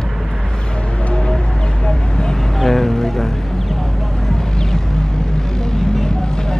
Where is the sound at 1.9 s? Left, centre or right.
Left.